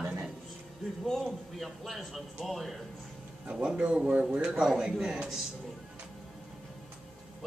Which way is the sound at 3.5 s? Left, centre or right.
Centre.